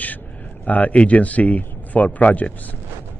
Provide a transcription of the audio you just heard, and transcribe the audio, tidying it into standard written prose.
agency for projects.